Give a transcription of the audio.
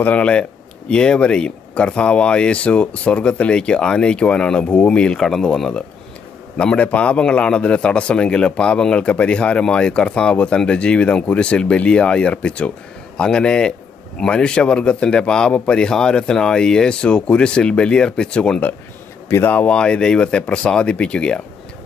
സഹോദരങ്ങളെ, ഏവരെയും കർത്താവായ യേശു സ്വർഗത്തിലേക്ക് ആനയിക്കുവാനാണ് ഭൂമിയിൽ കടന്നു വന്നത്. നമ്മുടെ പാപങ്ങളാണതിന് തടസ്സമെങ്കിൽ പാപങ്ങൾക്ക് പരിഹാരമായി കർത്താവ് തന്റെ ജീവിതം കുരിശിൽ ബലിയായി അർപ്പിച്ചു. അങ്ങനെ മനുഷ്യവർഗത്തിന്റെ പാപപരിഹാരത്തിനായി യേശു കുരിശിൽ ബലിയർപ്പിച്ചുകൊണ്ട് പിതാവായ ദൈവത്തെ പ്രസാദിപ്പിക്കുകയാണ്.